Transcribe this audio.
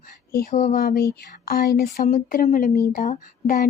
యెహోవావే. ఆయన సముద్రముల మీద దాని.